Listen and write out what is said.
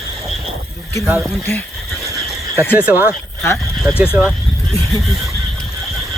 దొరికింది అనుకుంటే. టచ్ చేసావా? టచ్ చేసావా?